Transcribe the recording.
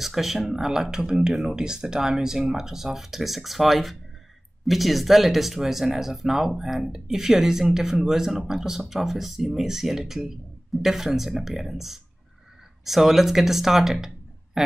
Discussion, I'd like to bring to your notice that I'm using Microsoft 365, which is the latest version as of now, and if you're using different version of Microsoft Office, you may see a little difference in appearance. So let's get started.